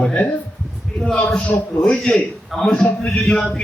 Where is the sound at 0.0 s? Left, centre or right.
Centre.